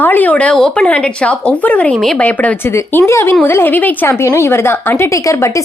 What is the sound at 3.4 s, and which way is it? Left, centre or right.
Speech, left.